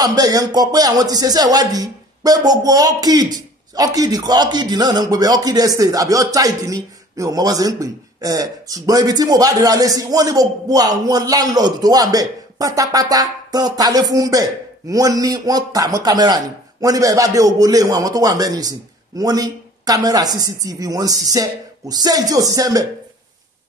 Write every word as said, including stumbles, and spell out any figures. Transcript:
Ń bẹ̀ yẹn ń kọ pé àwọn ti ṣeṣẹ́ ìwádìí pé gbogbo orchid orchid orchid náà náà ń pè bẹ́ẹ̀, Orchid Estate àbí Orchid ni, mi ò mọ bá ṣe ń pè é. Ṣùgbọ́n ibi tí Mohbad ra lé sí, wọ́n ní gbogbo àwọn landlord tó wà ń bẹ̀ pátápátá tán talé fún bẹ̀, wọ́n ní wọ́n tà mọ́ kámẹ́rà ni. Wọ́n ní bẹ́ẹ̀ bá dé gbogbo ilé wọn, àwọn tó wà ń bẹ̀ nísìn, wọ́n ní kámẹ́rà C C T V wọ́n ń ṣiṣẹ́, kò séyìí tí ò ṣiṣẹ́ ń bẹ̀.